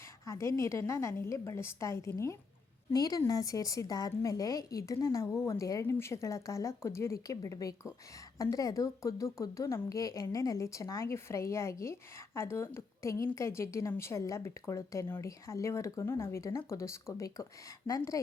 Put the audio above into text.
ಅದೇ ನೀರನ್ನು ನಾನಿಲ್ಲಿ ಬಳಸ್ತಾ ಇದ್ದೀನಿ. ನೀರನ್ನು ಸೇರಿಸಿದಾದಮೇಲೆ ಇದನ್ನು ನಾವು ಒಂದು 2 ನಿಮಿಷಗಳ ಕಾಲ ಕುದಿಯೋದಕ್ಕೆ ಬಿಡಬೇಕು. ಅಂದರೆ ಅದು ಕುದ್ದು ಕುದ್ದು ನಮಗೆ ಎಣ್ಣೆಯಲ್ಲಿ ಚೆನ್ನಾಗಿ ಫ್ರೈ ಆಗಿ ಅದು ತೆಂಗಿನಕಾಯಿ ಜಿಡ್ಡಿನ ಅಂಶ ಎಲ್ಲ ಬಿಟ್ಕೊಳ್ಳುತ್ತೆ ನೋಡಿ. ಅಲ್ಲಿವರೆಗೂ ನಾವು ಇದನ್ನು ಕುದಿಸ್ಕೋಬೇಕು. ನಂತರ.